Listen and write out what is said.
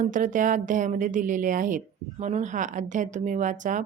मंत्र त्या अध्यायामध्ये दिलेले आहेत. म्हणून हा अध्याय तुम्ही वाचा.